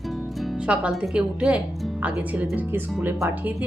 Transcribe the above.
সকাল থেকে উঠে আগে ছেলেদেরকে স্কুলে পাঠিয়ে দিয়ে।